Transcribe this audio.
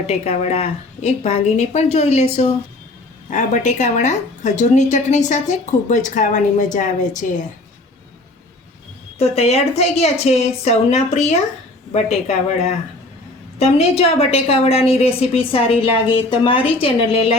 બટેકાવડા એક ભાંગીને પણ જોઈ લેશો. આ બટેકાવડા ખજૂરની ચટણી સાથે ખૂબ જ ખાવાની મજા આવે છે. તો તૈયાર થઈ ગયા છે સૌના પ્રિય બટેકાવડા. તમને જો આ બટેકાવડાની રેસીપી સારી લાગે તો મારી ચેનલને